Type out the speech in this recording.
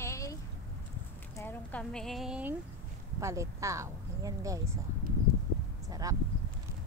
Okay. Meron kaming palitaw. Ayan guys, oh. Sarap.